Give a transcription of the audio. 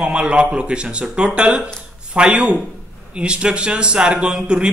Lock location. So total 5 instructions are going to